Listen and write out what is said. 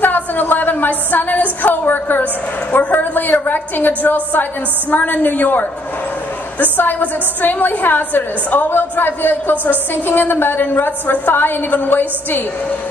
2011, my son and his co-workers were hurriedly erecting a drill site in Smyrna, New York. The site was extremely hazardous. All-wheel drive vehicles were sinking in the mud and ruts were thigh and even waist deep.